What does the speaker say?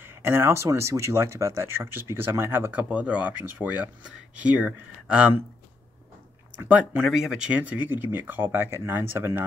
And then I also want to see what you liked about that truck, just because I might have a couple other options for you here. But whenever you have a chance, if you could give me a call back at 979.